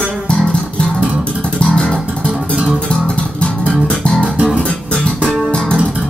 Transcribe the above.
(no speech)